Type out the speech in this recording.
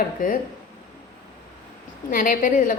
இருக்குது. நிறைய பேர் இதில்.